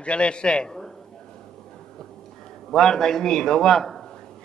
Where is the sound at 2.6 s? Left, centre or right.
Centre.